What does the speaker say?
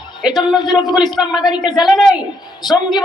এজন্য যদি রফিকুল ইসলাম মাদানীকে জেলে নেই, জঙ্গি।